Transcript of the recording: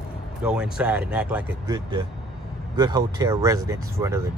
Go inside and act like a good hotel resident for another.